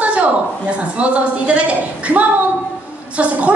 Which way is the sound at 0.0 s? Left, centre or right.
Right.